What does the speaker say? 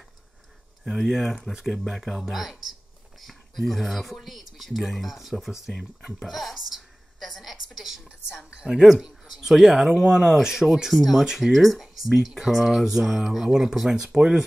Hell yeah, let's get back out there. Right. You have gained self-esteem and path. First, there's an expedition that Sam Kerr Good. So yeah, I don't want to show too much here because I want to prevent spoilers.